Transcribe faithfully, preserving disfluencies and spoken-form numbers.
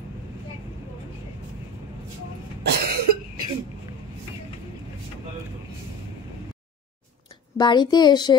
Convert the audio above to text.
বাড়িতে এসে।